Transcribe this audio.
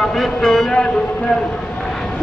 ضد ولاد الكلب.